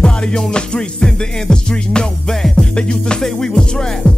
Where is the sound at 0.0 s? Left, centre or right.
Left.